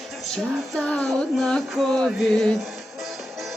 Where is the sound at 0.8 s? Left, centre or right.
Centre.